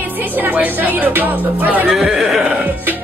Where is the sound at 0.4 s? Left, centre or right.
Right.